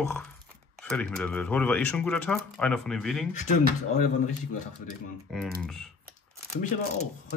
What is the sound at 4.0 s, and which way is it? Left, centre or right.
Speech, left.